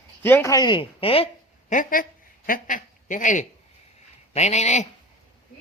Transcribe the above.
เสียงใครนี่ฮะฮะฮะฮะเสียงใครนี่ ไหนไหนไหน